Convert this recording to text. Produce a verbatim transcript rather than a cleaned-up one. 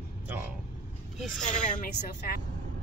Oh. He sped around me so fast.